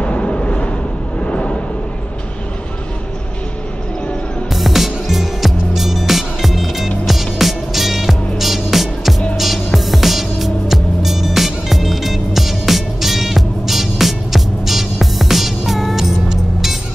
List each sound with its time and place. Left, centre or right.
0.0 s a sound: left
1.2 s vehicle: left
4.6 s music: centre